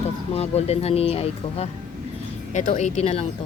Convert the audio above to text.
Ito, mga golden honey ay ko ha. Ito 80 na lang to.